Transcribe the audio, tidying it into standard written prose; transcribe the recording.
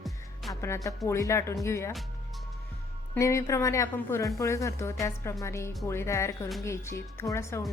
आपण आता पोळी लाटून घेऊया. नेहमीप्रमाणे आपण पुरणपोळी करतो त्याचप्रमाणे पोळी तयार करून घ्यायची. थोडासा.